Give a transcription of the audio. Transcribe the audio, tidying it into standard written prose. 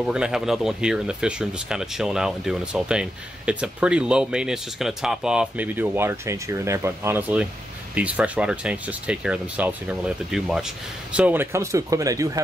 We're gonna have another one here in the Fishroom, just kind of chilling out and doing this whole thing. It's a pretty low maintenance, just gonna top off, maybe do a water change here and there, but honestly, these freshwater tanks just take care of themselves. You don't really have to do much. So when it comes to equipment, I do have